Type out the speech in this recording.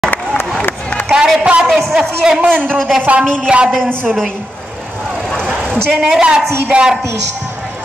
Care poate să fie mândru de familia dânsului. Generații de artiști.